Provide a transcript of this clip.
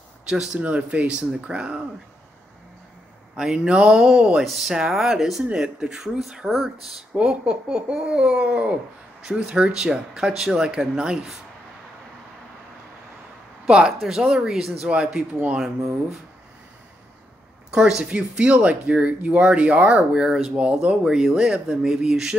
Just another face in the crowd. I know, it's sad, isn't it? The truth hurts. Oh, ho, ho, ho. Truth hurts you, cuts you like a knife. But there's other reasons why people want to move. Of course, if you feel like you already are Where is Waldo, where you live, then maybe you should.